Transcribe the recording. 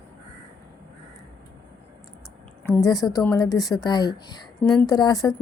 जसं तुम्हाला दिसत आहे. नंतर असंच.